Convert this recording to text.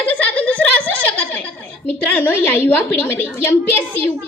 साधन दुसरं असू शकत नाही. मित्रांनो, या युवा पिढीमध्ये MPSC.